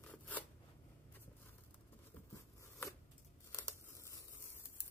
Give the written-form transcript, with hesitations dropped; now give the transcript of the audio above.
(no speech)